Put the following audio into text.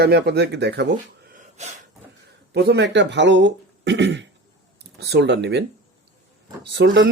আমি আপনাদেরকে দেখাবো। প্রথমে একটা ভালো সোল্ডার নেবেন। সোল্ডার।